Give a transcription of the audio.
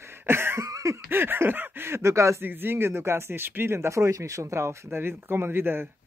Du kannst nicht singen, du kannst nicht spielen, da freue ich mich schon drauf. Da kommen wieder.